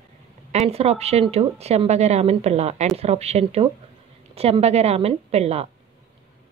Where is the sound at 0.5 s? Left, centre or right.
Right.